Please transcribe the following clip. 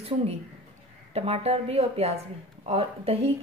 पीसूँगी, टमाटर भी और प्याज भी, और दही।